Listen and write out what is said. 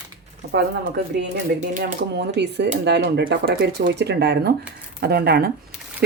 അപ്പോൾ അത് നമുക്ക് ഗ്രീൻ ഉണ്ട്. ഗ്രീനിന് നമുക്ക് 3 പീസ് എന്തായാലും ഉണ്ട് കേട്ടോ. കുറേ പേര് ചോദിച്ചിട്ടുണ്ടായിരുന്നു, അതുകൊണ്ടാണ്.